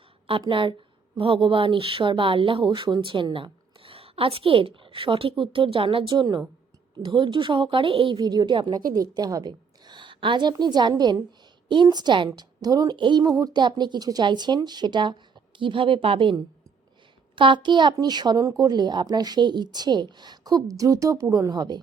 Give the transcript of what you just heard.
আপনার ভগবান, ঈশ্বর বা আল্লাহ শুনছেন না। আজকের সঠিক উত্তর জানার জন্য ধৈর্য সহকারে এই ভিডিওটি আপনাকে দেখতে হবে। আজ আপনি জানবেন ইনস্ট্যান্ট, ধরুন এই মুহূর্তে আপনি কিছু চাইছেন, সেটা কিভাবে পাবেন, কাকে আপনি স্মরণ করলে আপনার সেই ইচ্ছে খুব দ্রুত পূরণ হবে।